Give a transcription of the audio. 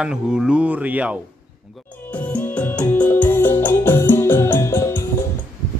Hulu Riau.